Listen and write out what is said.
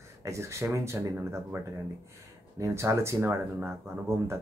దయచేసి క్షమించండి, నన్ను తప్పుపట్టకండి. నేను చాలా చిన్నవాడను, నాకు అనుభవం తక్కువ.